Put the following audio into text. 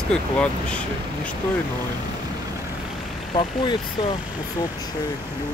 Кладбище, не что иное. Покоятся усопшие люди.